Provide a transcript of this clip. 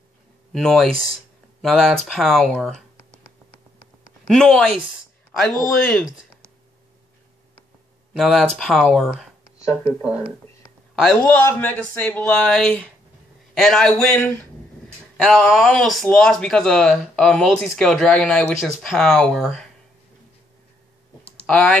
Nice. Now that's power. Nice! I lived! Now that's power. Sucker Punch. I love Mega Sableye! And I win. And I almost lost because of a multi-scale Dragonite, which is power. I